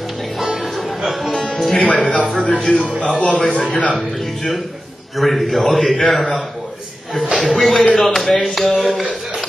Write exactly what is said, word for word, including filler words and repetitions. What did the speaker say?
Anyway, without further ado, uh, well, wait a second, you're not, are you too? You're ready to go. Okay, Banner Mountain Boys. If, if we waited on the banjo,